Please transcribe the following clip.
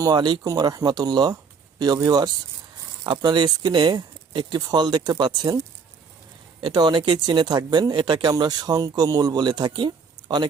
আলাইকুম রহমতুল্লাহ। প্রিয় ভিউয়ার্স, আপনারা স্ক্রিনে একটি ফল দেখতে পাচ্ছেন। এটা অনেকেই চিনে থাকবেন, এটাকে আমরা শঙ্খমূল বলে থাকি। অনেক।